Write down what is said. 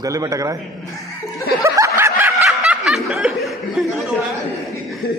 गले में टकराए।